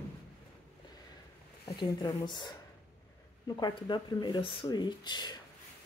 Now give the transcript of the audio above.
Aqui entramos no quarto da primeira suíte.